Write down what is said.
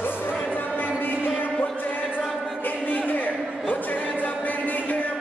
Put your hands up in the air. Put your hands up in the air. Put your hands up in the air.